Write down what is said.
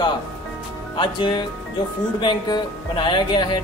आज जो food bank बनाया गया है।